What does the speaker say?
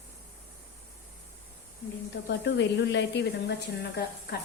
దీంతో పాటు వెల్లుల్లి అయితే ఈ విధంగా చిన్నగా కట్